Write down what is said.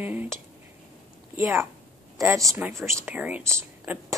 yeah, that's my first appearance.